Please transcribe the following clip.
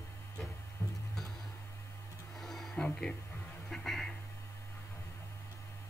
Okay.